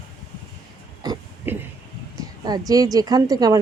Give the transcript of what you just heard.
যে যেখান থেকে আমার।